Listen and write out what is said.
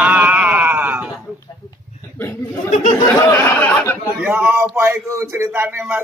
Ya apa iku ceritane, Mas?